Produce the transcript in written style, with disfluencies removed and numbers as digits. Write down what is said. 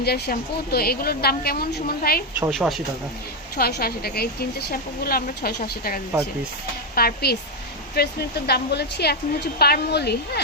Ginger shampoo, তো এগুলোর দাম কেমন সুমন ভাই? 680 টাকা। 680 টাকা। এই জিঞ্জার শ্যাম্পুগুলো আমরা 680 টাকা দিচ্ছি per piece. Per piece. ট্রেসমির তো দাম বলেছি, এখন হচ্ছে পারমোলি। হ্যাঁ।